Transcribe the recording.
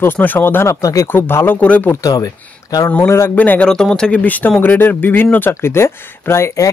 প্রশ্ন সমাধান আপনাকে খুব ভালো করে পড়তে হবে, কারণ মনে রাখবেন 11তম থেকে 20তম গ্রেডের বিভিন্ন চাকরিতে প্রায়